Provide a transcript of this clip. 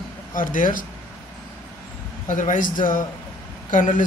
are there, otherwise the kernel is